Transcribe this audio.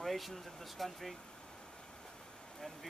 Operations in this country, and we